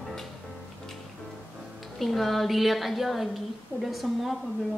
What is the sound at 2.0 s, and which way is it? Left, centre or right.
A woman's voice, centre.